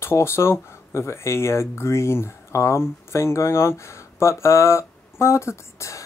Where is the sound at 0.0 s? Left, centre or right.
Left.